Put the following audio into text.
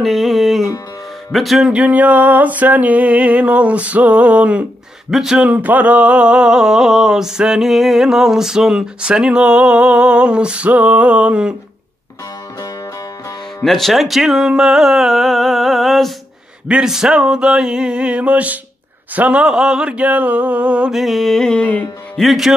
Bütün dünya senin olsun, bütün para senin olsun, senin olsun. Ne çekilmez bir sevdaymış, sana ağır geldi yükü.